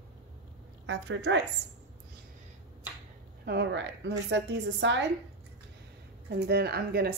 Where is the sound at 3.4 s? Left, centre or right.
Right.